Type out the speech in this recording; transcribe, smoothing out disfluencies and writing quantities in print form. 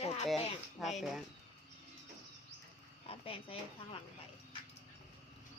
ใส่แป้ง ทาแป้ง ทาแป้งใส่ทางหลังใบ